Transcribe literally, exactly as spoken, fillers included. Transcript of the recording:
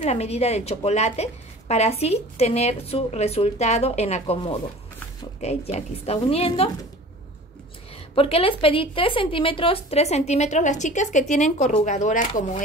La medida del chocolate para así tener su resultado en acomodo. Ok, ya aquí está uniendo. ¿Por qué les pedí tres centímetros, tres centímetros? Las chicas que tienen corrugadora como